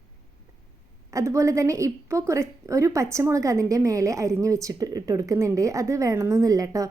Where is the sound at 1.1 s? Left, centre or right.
Right.